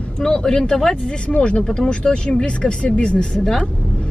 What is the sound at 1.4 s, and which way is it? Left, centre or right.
Speech, left.